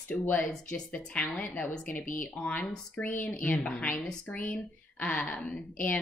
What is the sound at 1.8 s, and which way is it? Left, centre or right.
Speech, left.